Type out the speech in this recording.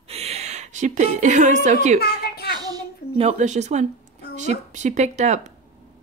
It was so cute. Another Catwoman for me. Nope, there's just one. She picked up.